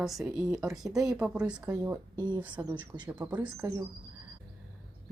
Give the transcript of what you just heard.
І орхідеї побризкаю, і в садочку ще побризкаю.